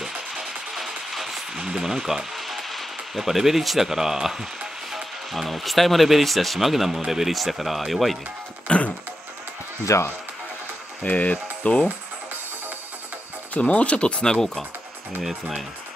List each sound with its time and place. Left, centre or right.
0.0 s music: centre
5.3 s speech: centre
8.6 s music: left
9.9 s speech: left
11.0 s stir: left
13.5 s speech: left; by 14.6 s centre
15.2 s speech: centre